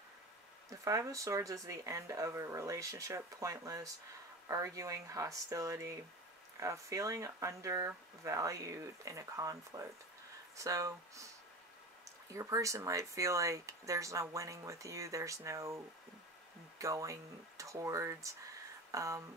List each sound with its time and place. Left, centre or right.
0.7 s speech: right
12.3 s speech: right